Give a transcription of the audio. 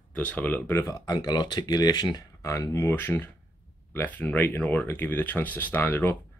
It does have a little bit of ankle articulation and motion left and right in order to give you the chance to stand it up.